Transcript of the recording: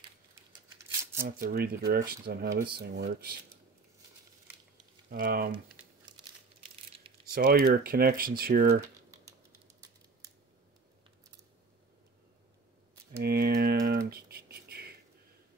I have to read the directions on how this thing works. So all your connections here, and